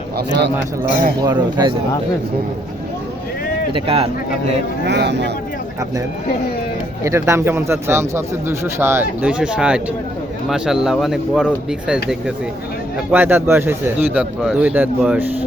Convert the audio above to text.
মাশাআল্লাহ, অনেক বড় সাইজের। এটা কার? আপনার? আপনার। এটার দাম কেমন চাচ্ছেন? দাম চাচ্ছি 260। 260। মাশাআল্লাহ, অনেক বড় বিগ সাইজ দেখতেছি। আর কয় দাঁত বয়স হয়েছে? দুই দাঁত বয়স। দুই দাঁত বয়স।